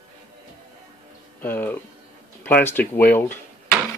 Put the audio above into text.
plastic weld.